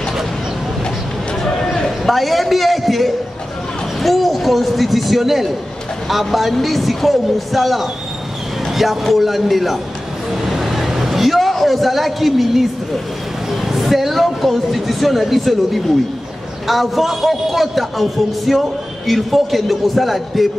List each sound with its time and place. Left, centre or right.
1.4 s run: centre
1.9 s a man's voice: centre
10.3 s a sound: centre
13.5 s a woman's voice: centre